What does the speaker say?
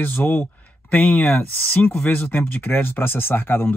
Ou tenha 5 vezes o tempo de crédito para acessar cada um dos